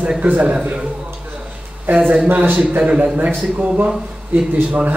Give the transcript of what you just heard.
Közelebbről. Ez egy másik terület Mexikóban, itt is van.